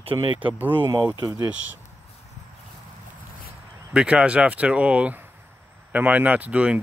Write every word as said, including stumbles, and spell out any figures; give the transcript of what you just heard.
To make a broom out of this, because after all, am I not doing